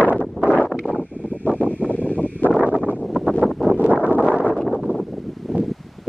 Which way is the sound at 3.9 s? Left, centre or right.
Right.